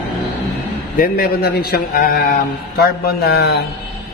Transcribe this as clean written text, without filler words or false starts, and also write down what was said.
Then meron na rin siyang carbon na.